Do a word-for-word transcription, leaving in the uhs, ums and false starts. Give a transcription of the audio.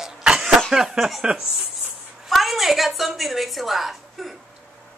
Finally, I got something that makes you laugh. Hmm.